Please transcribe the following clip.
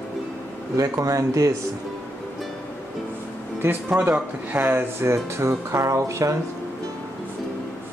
Recommend this. This product has two color options.